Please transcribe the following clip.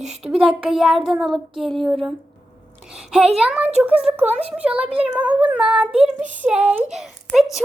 Düştü. Bir dakika, yerden alıp geliyorum. Heyecandan çok hızlı konuşmuş olabilirim ama bu nadir bir şey. Ve çok